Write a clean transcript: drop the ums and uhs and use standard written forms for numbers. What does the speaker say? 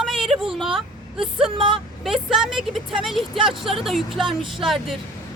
Yeri bulma, ısınma, beslenme gibi temel ihtiyaçları da yüklenmişlerdir.